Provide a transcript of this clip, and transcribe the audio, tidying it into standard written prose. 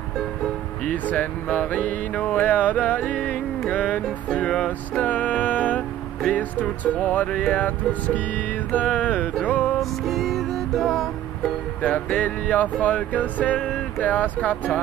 I San Marino er der ingen fyrste. Hvis du tror det, er du skide dum. Skide dum. Der vælger folket selv deres kaptajn.